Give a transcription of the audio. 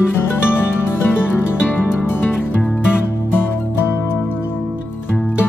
(no speech)